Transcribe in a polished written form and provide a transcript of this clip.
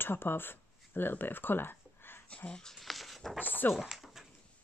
top of a little bit of colour. So.